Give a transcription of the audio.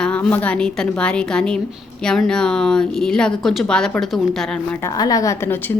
అమ్మ కానీ తన భార్య కానీ ఏమన్నా ఇలాగ కొంచెం బాధపడుతూ ఉంటారనమాట. అలాగా అతను వచ్చిన.